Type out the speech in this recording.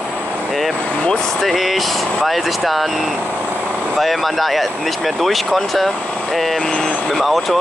Musste ich, weil man da nicht mehr durch konnte mit dem Auto.